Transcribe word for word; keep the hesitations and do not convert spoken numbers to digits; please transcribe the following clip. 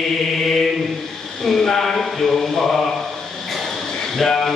นางจุงบอก ดัง